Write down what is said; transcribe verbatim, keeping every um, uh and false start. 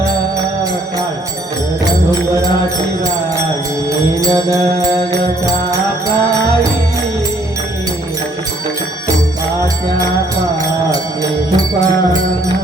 काळ डोंगराची राणी नदगता पायी पात्या पाते. तुका.